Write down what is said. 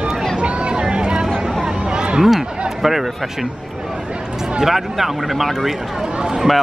Very refreshing. If I drink that, I'm going to be margarita. Well,